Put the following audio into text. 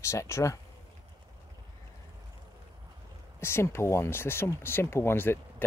etc. The simple ones, there's some simple ones that